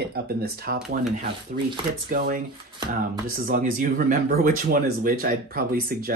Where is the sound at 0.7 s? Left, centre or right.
Right.